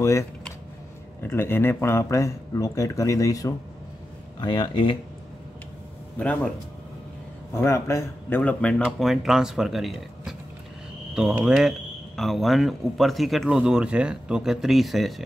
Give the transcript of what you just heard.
એ, એટલે એને પણ આપણે લોકેટ કરી દઈશું અહીંયા એ, બરાબર? હવે આપણે ડેવલપમેન્ટના પોઈન્ટ ટ્રાન્સફર કરીએ. તો હવે આ વન ઉપરથી કેટલું દૂર છે? તો કે 30 એ છે.